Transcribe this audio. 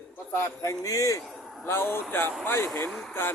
ปราสาทแห่งนี้เราจะไม่เห็นการ